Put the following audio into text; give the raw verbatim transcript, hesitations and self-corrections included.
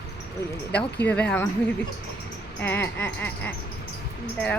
ওই দেখো কীভাবে হামাগুড়ি দিচ্ছে। হ্যাঁ হ্যাঁ হ্যাঁ, দাঁড়াও।